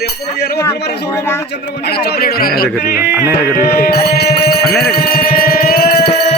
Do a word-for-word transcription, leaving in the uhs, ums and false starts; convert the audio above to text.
అన్నయ్య దగ్గర, అన్నయ్య దగ్గర, అన్నయ్య దగ్గర.